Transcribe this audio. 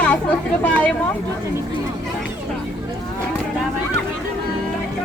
Стрибаємо.